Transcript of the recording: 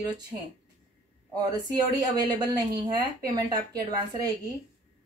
06 और COD available नहीं है, पेमेंट आपकी एडवांस रहेगी।